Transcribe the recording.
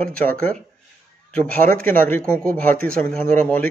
जाकर जो भारत के नागरिकों को भारतीय संविधान द्वारा मौलिक।